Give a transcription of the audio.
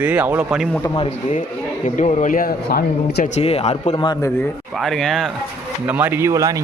அவ்வளோ பனிமூட்டமாக இருக்குது. எப்படியோ ஒரு வழியாக சாமி முடிச்சாச்சு. அற்புதமாக இருந்தது. பாருங்கள், இந்த மாதிரி வியூவெல்லாம் நீங்கள்.